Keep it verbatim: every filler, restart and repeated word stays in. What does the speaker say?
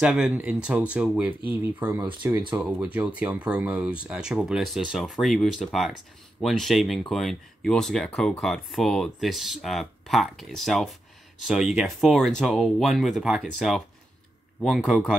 Seven in total with Eevee promos, two in total with Jolteon promos, uh, triple blister, so three booster packs, one Shaymin coin. You also get a code card for this uh, pack itself. So you get four in total, one with the pack itself, one code card.